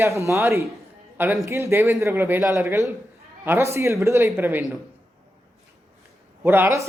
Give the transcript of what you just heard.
மாறி அதன் கீழ் தேவேந்திரகுல வேளாளர்கள் அரசியல் விடுதலை பெற வேண்டும். ஒரு அரசு.